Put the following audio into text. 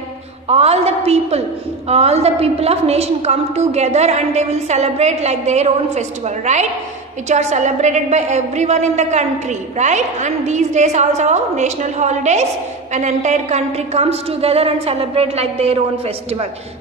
All the people of nation come together and they will celebrate like their own festival, right? Which are celebrated by everyone in the country, right? And these days also national holidays, when entire country comes together and celebrate like their own festival.